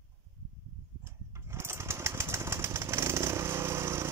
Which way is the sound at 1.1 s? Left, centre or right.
Right.